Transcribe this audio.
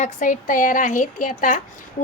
Back side तयार आहे. ती आता.